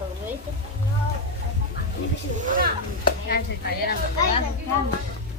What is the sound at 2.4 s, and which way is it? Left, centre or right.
Speech, right.